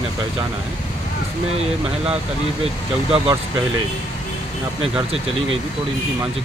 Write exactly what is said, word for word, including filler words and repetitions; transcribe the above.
ने पहचाना है। इसमें ये महिला करीब चौदह वर्ष पहले अपने घर से चली गई थी। थोड़ी इनकी मानसिक।